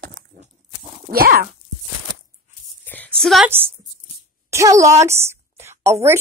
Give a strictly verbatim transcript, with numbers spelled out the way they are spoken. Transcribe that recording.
Yeah. So that's Kellogg's original.